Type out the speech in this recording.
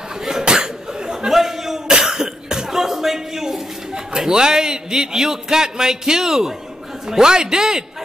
Why you cross my queue? Why did you cut my queue? Why did?